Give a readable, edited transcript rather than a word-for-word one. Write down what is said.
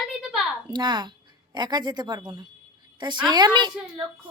না, একা যেতে পারবো না। তা সে আমি লক্ষ্য।